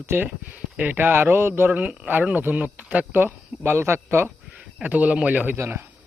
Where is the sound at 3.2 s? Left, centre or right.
Right.